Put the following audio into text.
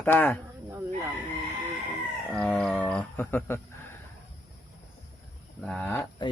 Ka. Oh. Na.